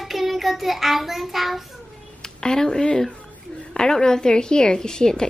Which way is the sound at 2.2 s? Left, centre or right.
Left.